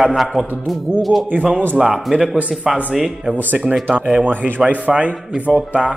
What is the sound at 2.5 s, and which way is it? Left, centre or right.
Speech, centre.